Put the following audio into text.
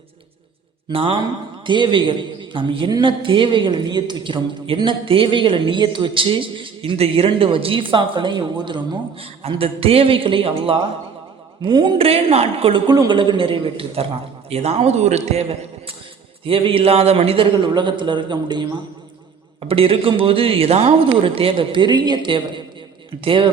நாம் என்ன தேவைகளை நியத்து வைக்கிறோமோ, என்ன தேவைகளை நியத்து வச்சு இந்த இரண்டு வஜீஃபாக்களையும் ஓதுறோமோ அந்த தேவைகளை அல்லாஹ் 3 நாட்களுக்குள் உங்களுக்கு நிறைவேற்றி தர்றான். ஏதாவது ஒரு தேவை, தேவையில்லாத மனிதர்கள் உலகத்தில் இருக்க முடியுமா? அப்படி இருக்கும்போது ஏதாவது ஒரு தேவை, பெரிய தேவை.